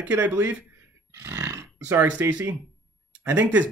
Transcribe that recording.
I believe. Sorry, Stacy. I think this